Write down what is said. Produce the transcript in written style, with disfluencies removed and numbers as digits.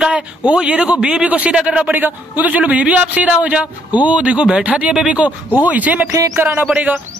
है। ओ ये देखो बेबी को सीधा करना पड़ेगा। वो तो चलो बेबी आप सीधा हो जाओ। ओ देखो बैठा दिया बेबी को। ओ इसे मैं फेंक कर आना पड़ेगा।